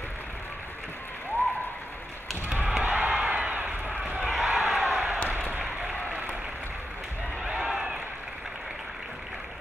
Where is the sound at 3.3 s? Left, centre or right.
Right.